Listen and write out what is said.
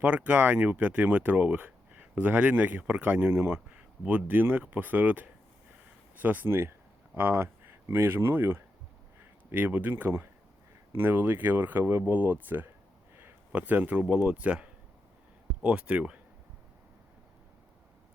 Парканів 5-метрових. Взагалі ніяких парканів нема. Будинок посеред сосни. А між мною і будинком невелике верхове болотце. По центру болотця острів.